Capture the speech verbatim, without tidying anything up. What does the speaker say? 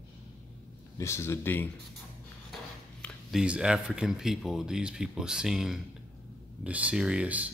This is a D. These African people, these people seen the serious.